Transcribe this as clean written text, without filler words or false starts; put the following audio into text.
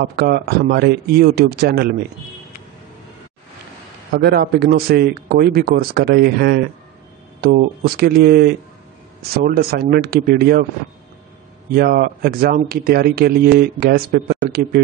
आपका हमारे YouTube channel में। अगर आप इग्नू से कोई भी कोर्स कर रहे हैं तो उसके लिए सोल्ड असाइनमेंट की पीडीएफ या एग्ज़ाम की तैयारी के लिए गैस पेपर की।